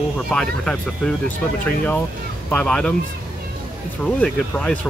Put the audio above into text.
Or 5 different types of food to split between y'all, 5 items. It's really a good price for